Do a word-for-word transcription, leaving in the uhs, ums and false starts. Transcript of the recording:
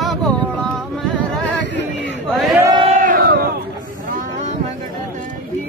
भोला।